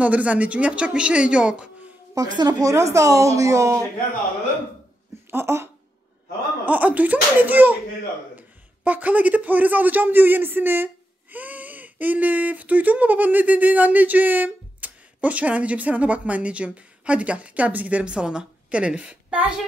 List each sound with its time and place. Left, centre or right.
0.0 s speech: right
2.1 s speech: right
5.3 s speech: right
6.6 s a man's voice: right